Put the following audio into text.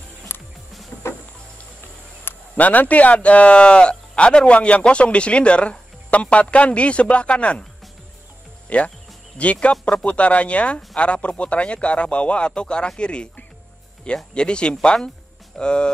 Nah, nanti ada ruang yang kosong di silinder, tempatkan di sebelah kanan. Ya. Jika arah perputarannya ke arah bawah atau ke arah kiri. Ya, jadi simpan.